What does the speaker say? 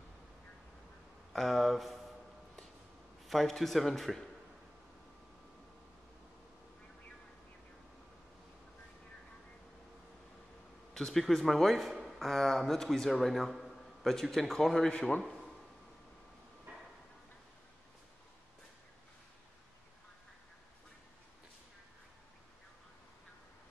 5273. To speak with my wife? I'm not with her right now, but you can call her if you want.